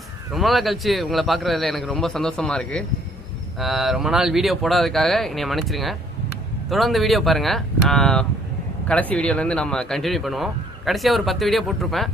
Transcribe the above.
ரொம்ப நாள் கழிச்சு உங்களை பார்க்குறதுல எனக்கு ரொம்ப சந்தோஷமாக இருக்குது. ரொம்ப நாள் வீடியோ போடாததுக்காக என்னை மன்னிச்சிருங்க. தொடர்ந்து வீடியோ பாருங்கள். கடைசி வீடியோலேருந்து நம்ம கண்டினியூ பண்ணுவோம். கடைசியாக ஒரு 10 வீடியோ போட்டிருப்பேன்.